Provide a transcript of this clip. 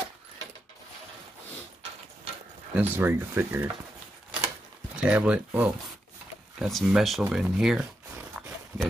This is where you can fit your tablet. Whoa, got some mesh over in here. You got